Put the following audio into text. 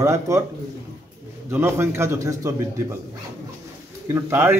বৰাকত জনসংখ্যা যথেষ্ট বৃদ্ধি পালে, কিন্তু তাৰ